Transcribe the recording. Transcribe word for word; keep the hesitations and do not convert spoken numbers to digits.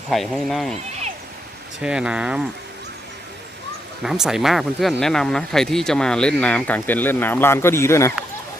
ไผ่ให้นั่ง แช่น้ำ น้ำใสมากเพื่อนๆแนะนำนะ ใครที่จะมาเล่นน้ำกางเต็นท์เล่นน้ำลานก็ดีด้วยนะ